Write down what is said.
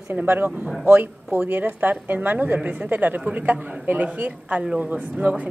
Sin embargo, hoy pudiera estar en manos del presidente de la República elegir a los nuevos.